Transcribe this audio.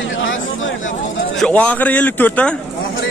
Shu oxiri 54 ha?